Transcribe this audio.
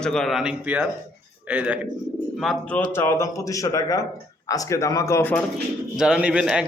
করা running pair. এই দেখেন, মাত্র চাওয়া দাম 2500 টাকা। আজকে ধামাকা অফার, যারা নেবেন।